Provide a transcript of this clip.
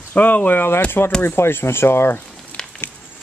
Oh well, that's what the replacements are.